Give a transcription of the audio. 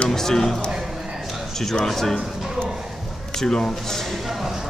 Honesty, 2 Duality, 2 Lance.